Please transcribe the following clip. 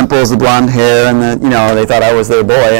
Dimples, the blonde hair, and they thought I was their boy.